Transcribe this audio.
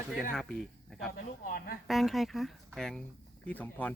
ทุเรียน 5 ปีนะครับ แปลงใครคะ แปลงพี่สมพร